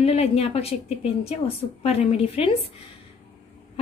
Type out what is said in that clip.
పిల్లల జ్ఞాపక శక్తి పెంచే ఓ super remedy friends.